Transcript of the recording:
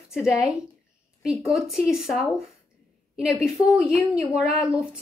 today. Be good to yourself. You know, before you knew what I loved